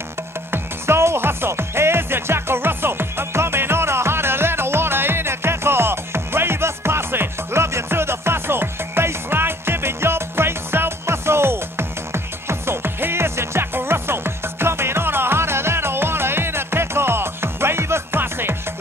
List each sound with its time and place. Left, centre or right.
0.5 s music: right